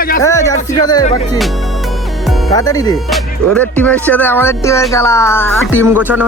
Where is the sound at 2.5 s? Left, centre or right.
Centre.